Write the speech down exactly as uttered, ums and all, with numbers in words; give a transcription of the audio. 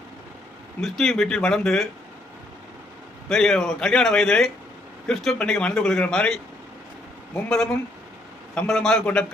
முஸ்லீம் வீட்டில் வளர்ந்து பெரிய கல்யாண வயதிலே கிறிஸ்துவ பெண்ணை மணந்து கொள்கிற மாதிரி மும்மதமும் சம்மதமாக கொண்ட.